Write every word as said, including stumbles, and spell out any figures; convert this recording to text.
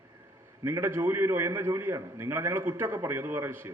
നിങ്ങളുടെ ജോലി ഒരു ഉയർന്ന ജോലിയാണ്. നിങ്ങളെ ഞങ്ങൾ കുറ്റമൊക്കെ പറയും, അത് വേറെ വിഷയം.